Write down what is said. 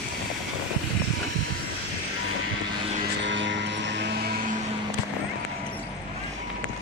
(no speech)